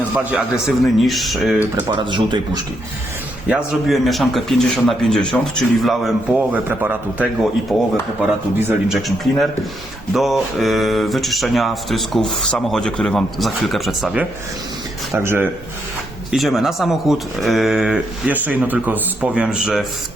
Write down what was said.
Jest bardziej agresywny niż preparat z żółtej puszki. Ja zrobiłem mieszankę 50 na 50, czyli wlałem połowę preparatu tego i połowę preparatu Diesel Injection Cleaner do wyczyszczenia wtrysków w samochodzie, który Wam za chwilkę przedstawię. Także idziemy na samochód. Jeszcze jedno tylko powiem, że w